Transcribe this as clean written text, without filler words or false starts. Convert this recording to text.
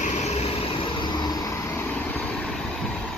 (no speech)